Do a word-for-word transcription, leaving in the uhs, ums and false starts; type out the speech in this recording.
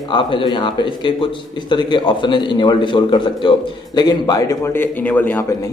आप है जो यहाँ पे इसके कुछ इस तरह के ऑप्शन है इनेबल डिसेबल कर सकते हो, लेकिन बाय डिफॉल्ट ये इनेबल यहाँ पे नहीं।